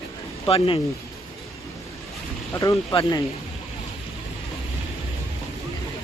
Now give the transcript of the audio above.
ป.1 รุ่นป.1